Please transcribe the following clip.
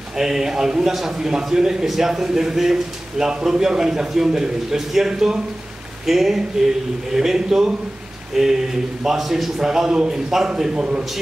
Algunas afirmaciones que se hacen desde la propia organización del evento. Es cierto que el evento va a ser sufragado en parte por los